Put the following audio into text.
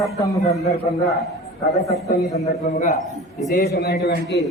సప్తమి సందర్భంగా, రథసప్తమి సందర్భంగా విశేషమైనటువంటి.